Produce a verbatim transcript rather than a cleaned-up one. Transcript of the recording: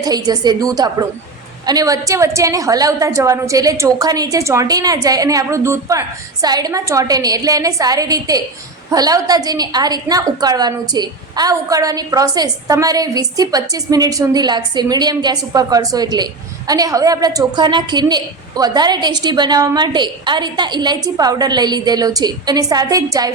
થઈ જશે દૂધ આપણું. અને વચ્ચે વચ્ચે એને હલાવતા જવાનું છે, એટલે ચોખા નીચે ચોંટી ના જાય અને આપણું દૂધ પણ સાઈડમાં ચોંટે નહીં. એટલે એને સારી રીતે હલાવતા જઈને આ રીતના ઉકાળવાનું છે. આ ઉકાળવાની પ્રોસેસ તમારે વીસથી પચીસ મિનિટ સુધી લાગશે, મીડિયમ ગેસ ઉપર કરશો એટલે. અને હવે આપણા ચોખાના ખીરને વધારે ટેસ્ટી બનાવવા માટે આ રીતના ઇલાયચી પાવડર લઈ લીધેલો છે અને સાથે જ જાયફળ.